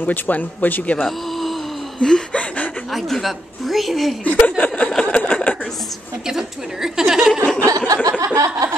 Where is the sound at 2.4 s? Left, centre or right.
Left.